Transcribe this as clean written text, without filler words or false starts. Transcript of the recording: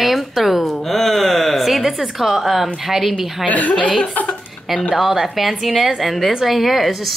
Came through. See, this is called hiding behind the plates and all that fanciness. And this right here is just.